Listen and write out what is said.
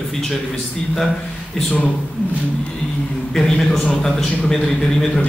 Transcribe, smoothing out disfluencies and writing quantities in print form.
Superficie rivestita e sono in perimetro, sono 85 metri di perimetro e